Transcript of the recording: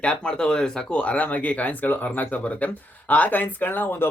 Tap ಮಾಡ್ತಾ ಹೋದ್ರೆ ಸಾಕು, ಆರಾಮಾಗಿ ಕಾಯಿನ್ಸ್ಗಳು ಅರ್ನ್ ಆಗ್ತಾ ಬರುತ್ತೆ. ಆ ಕಾಯಿನ್ಸ್ಗಳನ್ನ ಒಂದು.